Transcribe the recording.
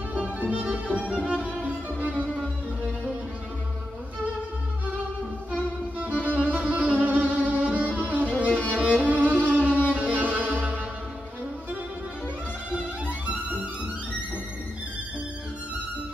(no speech)